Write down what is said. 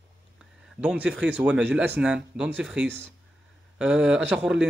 Dentifrice هو معجون الأسنان، dentifrice. اش آخر اللي.